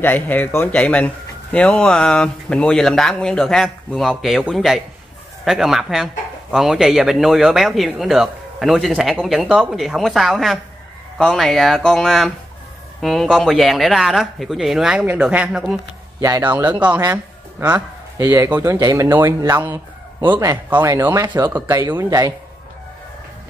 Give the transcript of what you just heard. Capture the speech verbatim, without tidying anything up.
Chị thì cô anh chị mình nếu uh, mình mua về làm đám cũng vẫn được ha, mười một triệu của anh chị, rất là mập ha. Còn cô chị giờ mình nuôi béo béo thêm cũng được, nuôi sinh sản cũng vẫn tốt của chị, không có sao ha. Con này con con bò vàng để ra đó thì cô chị nuôi ái cũng vẫn được ha, nó cũng dài đòn lớn con ha. Đó thì về cô chú anh chị mình nuôi lông mướt nè, con này nửa mát sữa cực kỳ luôn anh chị.